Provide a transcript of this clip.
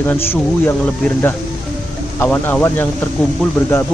Dengan suhu yang lebih rendah. Awan-awan yang terkumpul bergabung.